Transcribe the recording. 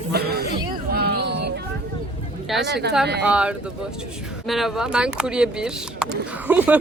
Gerçekten ağırdı bu çocuk. Merhaba, ben kurye 1.